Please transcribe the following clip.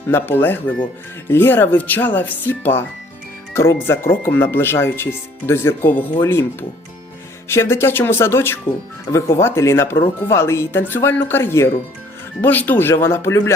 Наполегливо Лєра вивчала всі па, крок за кроком наближаючись до зіркового Олімпу. Ще в дитячому садочку вихователі напророкували їй танцювальну кар'єру, бо ж дуже вона полюбляла.